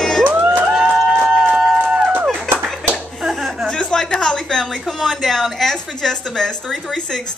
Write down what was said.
Just like the Holly family, come on down. Ask for Just the Best, 336.